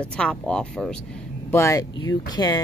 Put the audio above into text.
top offers, but you can.